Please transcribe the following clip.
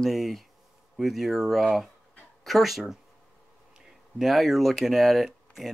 With your cursor, now you're looking at it in